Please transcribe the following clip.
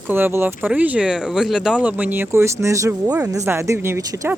Коли я була в Парижі, виглядала мені якоюсь неживою, не знаю, дивні відчуття.